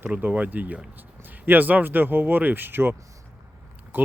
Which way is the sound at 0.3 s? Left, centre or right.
Right.